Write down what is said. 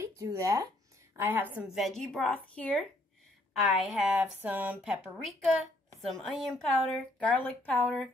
Do that. I have some veggie broth here. I have some paprika, some onion powder, garlic powder.